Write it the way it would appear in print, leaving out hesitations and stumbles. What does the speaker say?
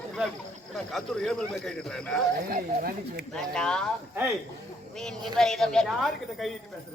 காத்தூர் ஏமல் மேல கை நீட்டுறேன். வேண்டாம். ஏய், வீண் விபரீதம். யாருக்கிட்ட கை நீட்டி பேசுற?